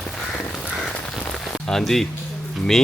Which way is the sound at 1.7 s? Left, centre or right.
Centre.